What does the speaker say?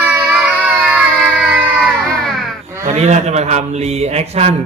วันนี้เราจะมาทำ reaction.